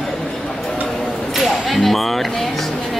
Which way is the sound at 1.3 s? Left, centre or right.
Centre.